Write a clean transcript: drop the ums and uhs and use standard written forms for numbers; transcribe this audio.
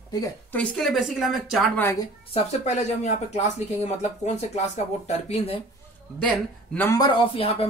ठीक है, तो इसके लिए बेसिकली हम एक चार्ट बनाएंगे। सबसे पहले जब हम यहाँ पे क्लास लिखेंगे, मतलब कौन से क्लास का वो टर्पीन है, then number of यहाँ पे।